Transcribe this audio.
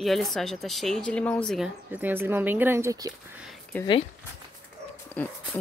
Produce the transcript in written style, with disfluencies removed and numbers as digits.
E olha só, já tá cheio de limãozinho. Já tem uns limão bem grandes aqui, ó. Quer ver?